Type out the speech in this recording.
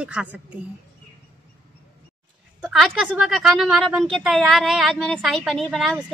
खा सकते हैं। तो आज का सुबह का खाना हमारा बनके तैयार है। आज मैंने शाही पनीर बनाया, उसके।